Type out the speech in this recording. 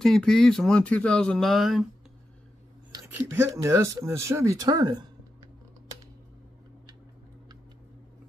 Piece and one 2009. I keep hitting this, and this shouldn't be turning.